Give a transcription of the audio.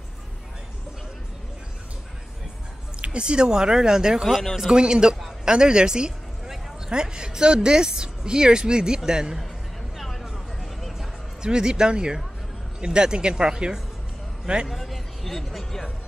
You see the water down there? Oh, yeah, no, it's going in the under there, see? Right? So this here is really deep then. It's really deep down here. If that thing can park here. Right? Really deep, yeah.